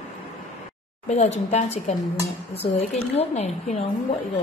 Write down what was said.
Bây giờ chúng ta chỉ cần dưới cái nước này khi nó nguội rồi.